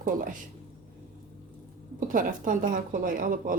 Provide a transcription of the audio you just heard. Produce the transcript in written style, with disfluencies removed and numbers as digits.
Kolay. Bu taraftan daha kolay alıp.